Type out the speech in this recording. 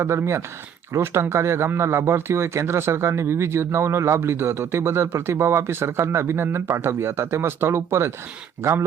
દરમિયાન રોષ ટંકારિયા ગામના લાભાર્થીઓએ કેન્દ્ર સરકારની વિવિધ યોજનાઓનો લાભ લીધો હતો. તે બદલ પ્રતિભાવ આપી સરકારને અભિનંદન પાઠવ્યા હતા. તેમજ સ્થળ ઉપર જ ગામ